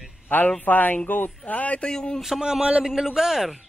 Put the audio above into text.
Alpine goat. Ah, ito yung sa mga malamig na lugar.